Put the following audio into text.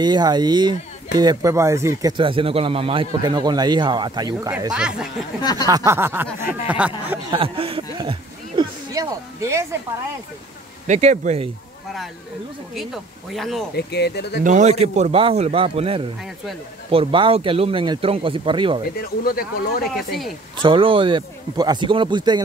Hija ahí y después va a decir qué estoy haciendo con la mamá y por qué no con la hija. Hasta yuca eso. Viejo, de ese para ese. ¿De qué, pues? Para el poquito. O ya no. Es que este no, es que por bajo le vas a poner. En el suelo. Por bajo que alumbren el tronco así para arriba. Este es uno de colores que te... Solo así como lo pusiste en el